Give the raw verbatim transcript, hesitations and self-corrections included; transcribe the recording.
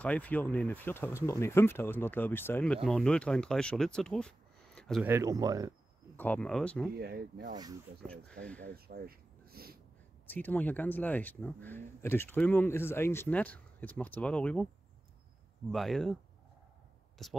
drei, vier, nee, eine viertausender, nee, fünftausender, glaube ich, sein, mit einer null dreiunddreißiger Litze drauf. Also hält auch mal Karpen aus, ne? Die hält mehr, wie das aus dreiunddreißig reicht. Zieht immer hier ganz leicht, ne? Mhm. Die Strömung ist es eigentlich nett. Jetzt macht sie weiter rüber, weil das war